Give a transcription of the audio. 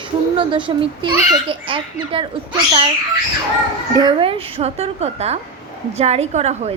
0.3 থেকে 1 মিটার উচ্চতার ঢেউয়ের সতর্কতা জারি করা হয়েছে।